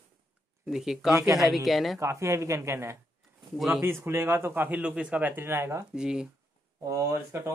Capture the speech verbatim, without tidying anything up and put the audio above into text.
देखिए काफ़ी heavy can है, काफ़ी heavy can can है। पूरा पीस खुलेगा तो काफ़ी लुक इसका बेहतरीन आएगा जी। और इसका टॉप।